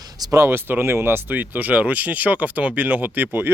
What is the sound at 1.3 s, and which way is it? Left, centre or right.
Speech, right.